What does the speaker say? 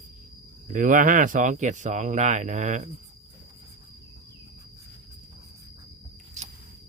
หรือว่า5272ได้นะฮะ